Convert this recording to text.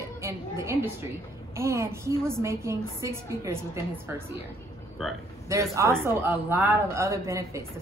In the industry, and he was making six figures within his first year. Right. There's also a lot of other benefits.